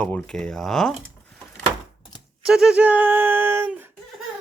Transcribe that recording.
볼게요. 짜자잔!